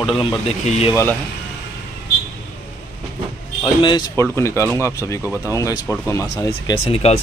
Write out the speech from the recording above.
Model number देखिए ये वाला है। आज मैं इस फॉल्ट को निकालूंगा, आप सभी को बताऊंगा इस फॉल्ट को हम आसानी से कैसे निकाल।